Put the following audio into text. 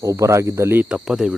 ಒಬ್ಬರಾಗಿದ್ದಲ್ಲಿ ತಪ್ಪದೇ.